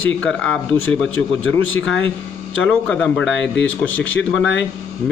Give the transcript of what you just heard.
सीखकर आप दूसरे बच्चों को जरूर सिखाएं। चलो कदम बढ़ाएं, देश को शिक्षित बनाएं।